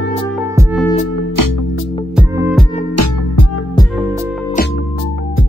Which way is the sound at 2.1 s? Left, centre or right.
Centre.